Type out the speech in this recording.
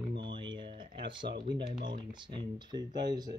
My outside window mouldings, and for those that